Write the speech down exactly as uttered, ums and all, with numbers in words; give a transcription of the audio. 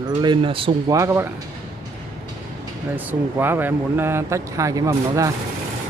Nó lên sung quá các bác ạ. Lên sung quá và em muốn tách hai cái mầm nó ra.